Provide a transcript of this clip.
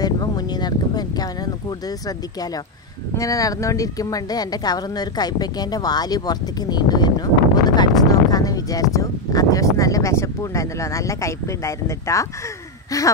വരുമ്പോൾ മുന്നിൽ നടക്കുമ്പോൾ എനിക്ക് അവനെ ഒന്ന് കൂടുതൽ ശ്രദ്ധിക്കാമല്ലോ. ഇങ്ങനെ നടന്നുകൊണ്ടിരിക്കുമ്പോണ്ട് എന്റെ കവറിൽ നിന്ന് ഒരു കൈപ്പയ്ക്കേന്റെ വാല് പുറത്തേക്ക് നീണ്ടു വരുന്നു. ഒന്ന് കടിച്ചു നോക്കാമെന്ന് വിചാരിച്ചു. അത്യാവശ്യം നല്ല വിശപ്പും ഉണ്ടായിരുന്നല്ലോ, നല്ല കയ്പുണ്ടായിരുന്നിട്ടാ.